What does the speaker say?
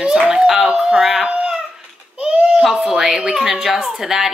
So I'm like, oh crap. Hopefully we can adjust to that.